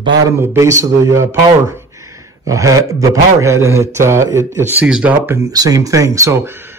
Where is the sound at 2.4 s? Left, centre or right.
Centre.